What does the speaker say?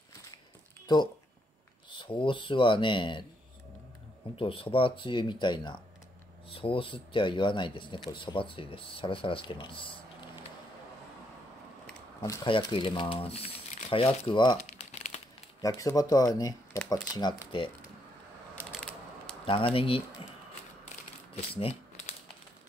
と、ソースはね、ほんとそばつゆみたいな、ソースっては言わないですね。これそばつゆです。サラサラしてます。まずかやく入れます。かやくは、焼きそばとはね、やっぱ違くて、長ネギですね。